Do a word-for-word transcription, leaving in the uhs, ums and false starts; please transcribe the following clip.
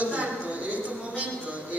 Tanto, en estos momentos.